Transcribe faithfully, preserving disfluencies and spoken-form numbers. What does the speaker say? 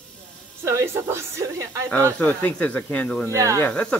So it's supposed to be. I thought Oh, so it thinks there's a candle in there. Yeah. Yeah, that's.